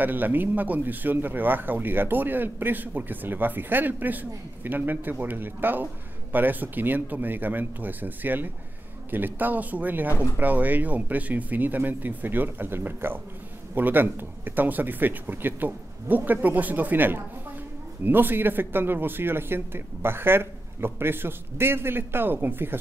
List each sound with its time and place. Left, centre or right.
0.0 s speech: right